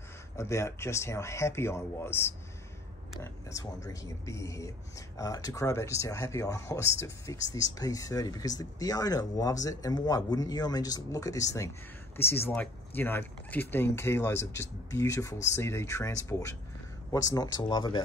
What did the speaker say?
About just how happy I was. That's why I'm drinking a beer here. To cry about just how happy I was to fix this P30, because the owner loves it, and why wouldn't you? I mean, just look at this thing. This is like, you know, 15 kilos of just beautiful CD transport. What's not to love about